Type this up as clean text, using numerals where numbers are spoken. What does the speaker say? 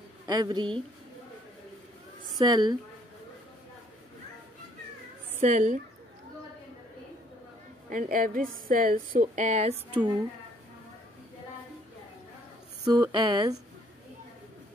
Every cell and every cell so as.